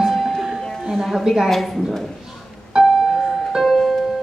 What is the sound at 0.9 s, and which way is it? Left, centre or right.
Speech, centre.